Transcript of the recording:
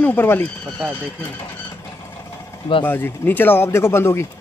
ऊपर वाली पता है, देखें। बस। बस जी, नीचे लाओ, अब देखो बंद होगी।